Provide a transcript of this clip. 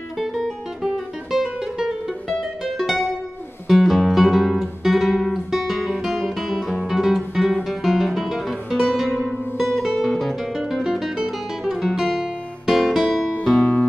(no speech)